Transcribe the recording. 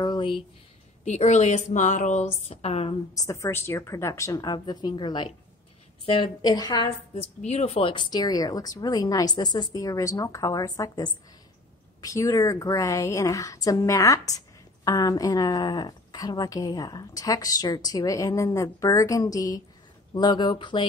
The earliest models. It's the first year production of the Fingerlite. So it has this beautiful exterior. It looks really nice. This is the original color. It's like this pewter gray, and it's a matte and a kind of like a texture to it. And then the burgundy logo